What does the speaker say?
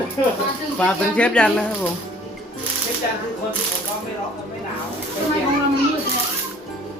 ฝากถึงเชฟยันนะครับผม เชฟยันคือคนที่ผมว่าไม่ร้อนไม่หนาว ทำไมของเรามันมืดเนี่ย